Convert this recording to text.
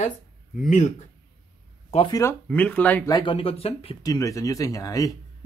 As milk. Coffee र milk like गर्ने कति छन्? 15 रहेछन्। यो चाहिँ यहाँ है।